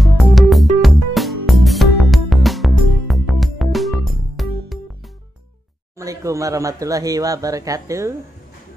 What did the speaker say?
Assalamualaikum warahmatullahi wabarakatuh.